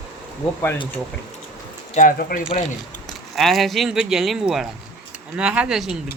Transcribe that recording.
ગોપાલની ચોકડી. ચાર ચોકડી પડે ને. આ છે સિંગ ભજીયા લીંબુવાળા અને આ સાદા સિંગ ભજીયા.